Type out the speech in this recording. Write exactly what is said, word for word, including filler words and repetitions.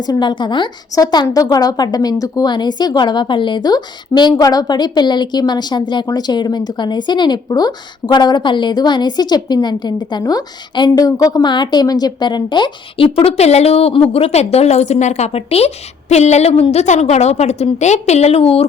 ఉండాలి కదా. సో తనతో గొడవ పడ్డం ఎందుకు అనేసి గొడవ పడలేదు. మేము గొడవ పడి పిల్లలకి మనశ్శాంతి లేకుండా చేయడం ఎందుకు అనేసి నేను ఎప్పుడు గొడవలు పడలేదు అనేసి చెప్పిందంటండి తను. అండ్ ఇంకొక మాట ఏమని చెప్పారంటే, ఇప్పుడు పిల్లలు ముగ్గురు పెద్దోళ్ళు అవుతున్నారు కాబట్టి పిల్లల ముందు తను గొడవ పడుతుంటే పిల్లలు ఊరు.